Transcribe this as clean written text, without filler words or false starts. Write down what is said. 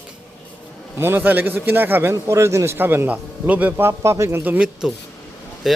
মনে চাইলে কিছু কিনা খাবেন, পরের জিনিস খাবেন না। লোভে পাপ, পাপে কিন্তু মৃত্যু।